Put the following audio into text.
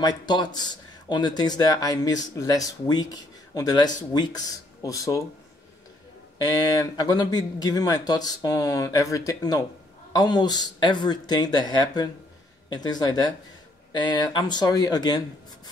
My thoughts on the things that I missed last week, on the last weeks or so. And I'm gonna be giving my thoughts on everything, no, almost everything that happened and things like that. And I'm sorry again.